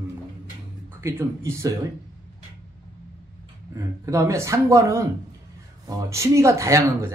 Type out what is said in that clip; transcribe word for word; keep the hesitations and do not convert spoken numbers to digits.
그게 좀 있어요. 그 다음에 상관은 어, 취미가 다양한 거잖아요.